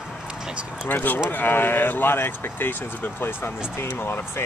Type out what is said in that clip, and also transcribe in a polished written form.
Thanks, Coach. Lorenzo, a lot of expectations have been placed on this team. A lot of fans.